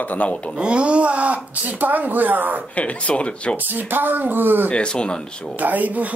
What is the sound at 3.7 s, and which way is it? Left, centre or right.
Speech, right.